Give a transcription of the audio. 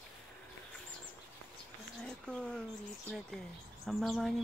아이고, 우리 이쁜 애들. 맘마 많이.